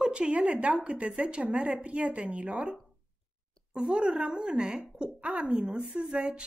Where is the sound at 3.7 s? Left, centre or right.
Centre.